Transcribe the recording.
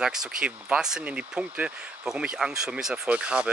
Sagst, okay, was sind denn die Punkte, warum ich Angst vor Misserfolg habe?